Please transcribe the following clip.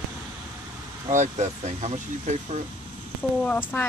I like that thing. How much did you pay for it? 4 or 5.